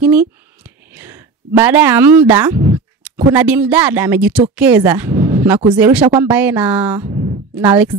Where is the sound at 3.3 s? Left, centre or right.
Centre.